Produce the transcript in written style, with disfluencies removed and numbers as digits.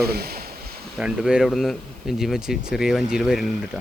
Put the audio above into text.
അവിടുന്ന് രണ്ടുപേരവിടുന്ന് എഞ്ചിൻ വെച്ച് ചെറിയ വഞ്ചിയിൽ വരുന്നുണ്ട് കേട്ടോ.